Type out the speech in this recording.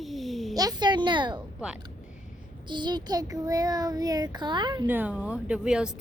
Yes or no? What? Did you take a wheel of your car? No, the wheels.